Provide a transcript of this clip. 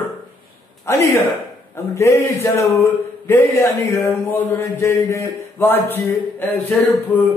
அணிகலன், நம்ம டெய்லி செலவு, டெய்லி அணிகலன், மோதிரம், செயின், வாட்சி, செருப்பு.